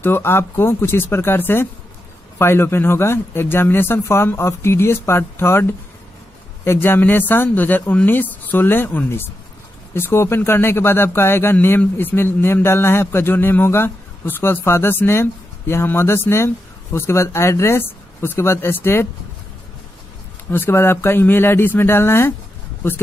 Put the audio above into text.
तो आपको कुछ इस प्रकार से फाइल ओपन होगा। Examination form of TDS part third examination 2019 16 19। इसको ओपन करने के बाद आपका आएगा नेम, इसमें नेम डालना है, आपका जो नेम होगा, उसके बाद फादर्स नेम, यहाँ मदर्स नेम, उसके बाद एड्रेस, उसके बाद स्टेट, उसके बाद आपका ईमेल आईडी इसमें डालना है। उसके।